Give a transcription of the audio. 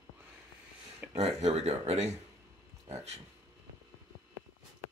All right, here we go. Ready? Action.